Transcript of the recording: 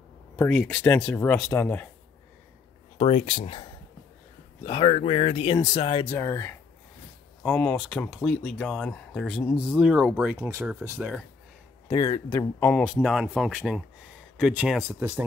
Pretty extensive rust on the brakes and the hardware. The insides are almost completely gone. There's zero braking surface there. They're almost non-functioning. Good chance that this thing